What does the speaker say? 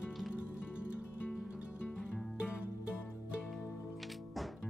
(no speech)